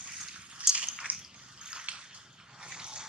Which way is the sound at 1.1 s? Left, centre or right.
Right.